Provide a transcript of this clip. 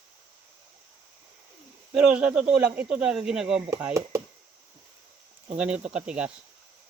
Pero sa totoo lang, ito talaga ginagawang bukayo. Kung ganito katigas.